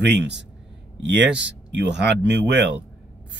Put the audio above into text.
Dreams. Yes, you heard me well.